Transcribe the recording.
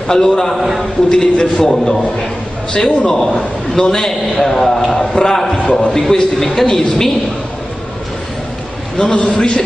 Allora utilizza il fondo. Se uno non è pratico di questi meccanismi, non usufruisce.